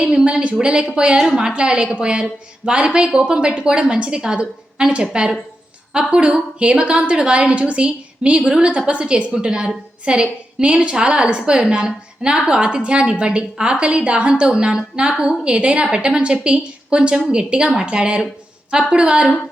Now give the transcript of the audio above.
మిమ్మల్ని చూడలేకపోయారు, మాట్లాడలేకపోయారు. వారిపై కోపం పెట్టుకోవడం మంచిది కాదు అని చెప్పారు. అప్పుడు హేమకాంతుడు వారిని చూసి, మీ గురువులు తపస్సు చేసుకుంటున్నారు. సరే, నేను చాలా అలసిపోయి ఉన్నాను. నాకు ఆతిథ్యాన్ని ఇవ్వండి. ఆకలి దాహంతో ఉన్నాను. నాకు ఏదైనా పెట్టమని చెప్పి కొంచెం గట్టిగా మాట్లాడారు. అప్పుడు వారు